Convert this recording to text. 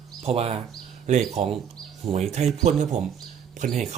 เพราะว่าเลขของหวยไทยพ่วนครับผมเพิ่นให้